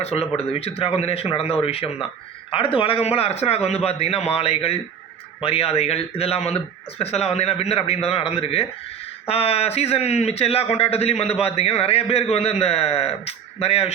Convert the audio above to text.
சொல்லப்படுது. விசித்ராக்கும் தினேஷுக்கும் நடந்த ஒரு விஷயம் தான். அடுத்து வழக்கம் போல் அர்ச்சனாவுக்கு வந்து பார்த்தீங்கன்னா மாலைகள், மரியாதைகள் இதெல்லாம் வந்து ஸ்பெஷலாக வந்து ஏன்னா வின்னர் அப்படின்றதெல்லாம் நடந்திருக்கு. சீசன் மிச்சம் எல்லா கொண்டாட்டத்துலேயும் வந்து பார்த்தீங்கன்னா நிறைய பேருக்கு வந்து அந்த நிறையா.